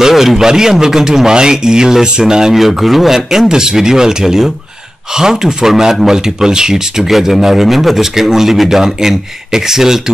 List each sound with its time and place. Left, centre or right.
0.1 s a man's voice: centre
2.5 s a man's voice: centre
7.0 s a man's voice: centre